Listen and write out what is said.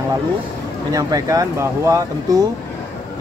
Lalu menyampaikan bahwa tentu.